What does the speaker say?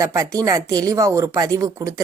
பத்தி நான் தெளிவா ஒரு பதிவு கொடுத்து.